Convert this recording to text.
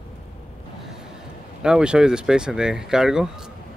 Now we show you the space in the cargo.